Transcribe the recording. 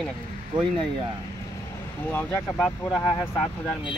नहीं, कोई नहीं है। मुआवजा का बात हो रहा है, 7,000 मिले।